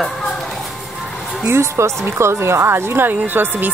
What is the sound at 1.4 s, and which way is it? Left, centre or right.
A woman's voice, right.